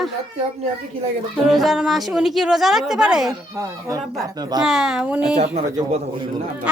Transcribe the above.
রোজার মাস, উনি কি রোজা রাখতে পারে? হ্যাঁ, উনি। আপনারা কেউ কথা বলবেন না।